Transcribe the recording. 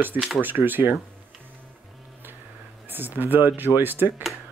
Just these four screws here. This is the joystick.